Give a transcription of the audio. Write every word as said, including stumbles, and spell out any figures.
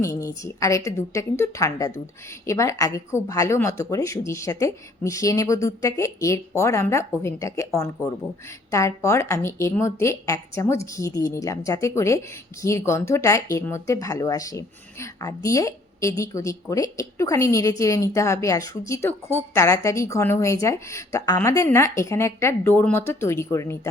নিয়ে নিয়েছি। আর এটা দুধটা কিন্তু ঠান্ডা দুধ। এবার আগে খুব ভালো মতো করে সুজির সাথে মিশিয়ে নেব দুধটাকে। এরপর আমরা ওভেনটাকে অন করব। তারপর আমি এর মধ্যে এক চামচ ঘি দিয়ে নিলাম, যাতে করে ঘির গন্ধটা এর মধ্যে ভালো আসে। আর দিয়ে এদিক ওদিক করে একটুখানি নেড়ে চেড়ে নিতে হবে। আর সুজি তো খুব তাড়াতাড়ি ঘন হয়ে যায়, তো আমাদের না এখানে একটা ডোর মতো তৈরি করে নিতে।